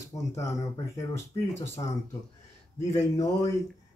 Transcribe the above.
Spontaneo, perché lo Spirito Santo vive in noi.